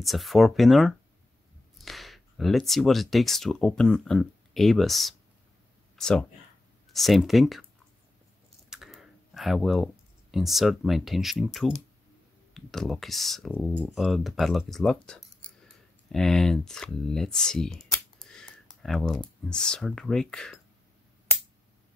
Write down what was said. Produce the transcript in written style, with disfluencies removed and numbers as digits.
It's a 4-pinner. Let's see what it takes to open an Abus. So, same thing. I will insert my tensioning tool. The lock is, the padlock is locked. And let's see. I will insert the rake.